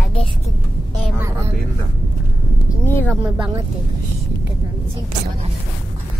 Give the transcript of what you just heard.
Guys, kita Ratu Indah. Ini ramai banget ya guys. Kita bisa masuk.